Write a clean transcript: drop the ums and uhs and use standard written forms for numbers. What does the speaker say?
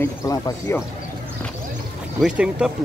De planta aqui, ó. Hoje tem muita planta.